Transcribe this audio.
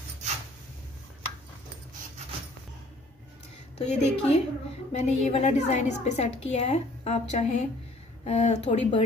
तो ये देखिए मैंने ये वाला डिज़ाइन इस पे सेट किया है। आप चाहें थोड़ी बड़ी।